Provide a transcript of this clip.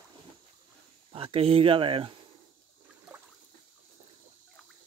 Paca aí, galera.